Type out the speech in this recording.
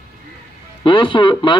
యేసు.